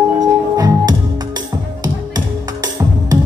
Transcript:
(no speech)